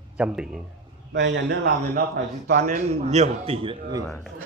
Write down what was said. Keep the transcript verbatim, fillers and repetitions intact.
Trăm tỷ. Bây giờ nhà nước làm thì nó phải toán đến nhiều tỷ đấy. Mình.